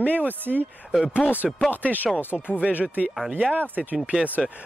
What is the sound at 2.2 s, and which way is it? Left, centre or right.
Speech, left.